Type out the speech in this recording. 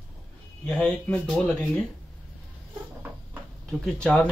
यह एक में 2 लगेंगे क्योंकि 4।